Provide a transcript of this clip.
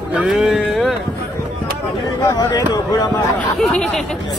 Bagenda okulamaga.